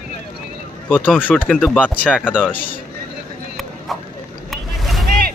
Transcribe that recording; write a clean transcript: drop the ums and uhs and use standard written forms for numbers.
প্রথম শুট কিন্তু বাদশা একাদশ।